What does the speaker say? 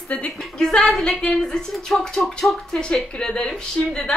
İstedik. Güzel dilekleriniz için çok çok çok teşekkür ederim şimdiden.